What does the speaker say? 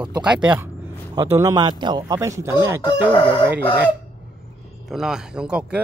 Tus qaib pem, ho tus no mas tej zaum ob peb hlis tom ntej ces twb yuav ready ne. Tus no zoo nkauj kawg.